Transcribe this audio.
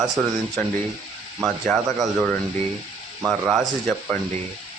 ఆశీర్వదించండి, మా జాతకాలు చూడండి, మా రాశి చెప్పండి.